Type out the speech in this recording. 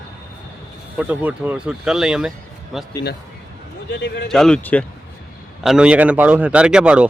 Photo photo થોડો shoot કરી લઈએ અમે મસ્તીના. ચાલુ જ છે. આનો અહીંયા કને પાડવો છે. તારે ક્યાં પાડવો?